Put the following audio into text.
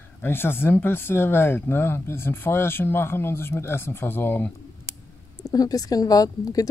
Eigentlich das Simpelste der Welt, ne? Ein bisschen Feuerchen machen und sich mit Essen versorgen. Ein bisschen warten.